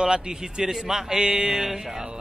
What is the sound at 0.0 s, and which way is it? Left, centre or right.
A man's voice, centre.